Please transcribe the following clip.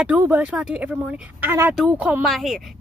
I do brush my teeth every morning and I do comb my hair.